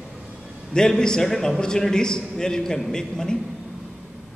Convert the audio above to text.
There will be certain opportunities where you can make money.